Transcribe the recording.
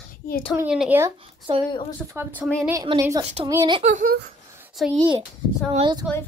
Yeah, TommyInnit, yeah. So I'm a subscriber to TommyInnit. My name's actually TommyInnit. So yeah, so I just got it.